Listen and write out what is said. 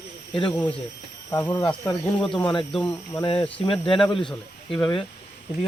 এরকম হয়েছে। তারপরে রাস্তার গুণগত মান একদম মানে সিমেন্ট দেয় না বলে চলে এইভাবে। এদিকে।